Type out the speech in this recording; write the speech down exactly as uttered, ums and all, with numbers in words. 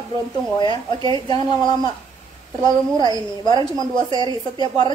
Beruntung loh ya. Oke, jangan lama-lama. Terlalu murah ini. Barang cuma dua seri. Setiap warna.